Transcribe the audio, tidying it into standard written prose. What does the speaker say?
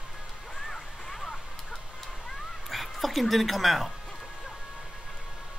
Fucking didn't come out.